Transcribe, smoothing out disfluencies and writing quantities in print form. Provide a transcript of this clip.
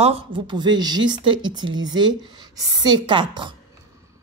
Vous pouvez juste utiliser C4.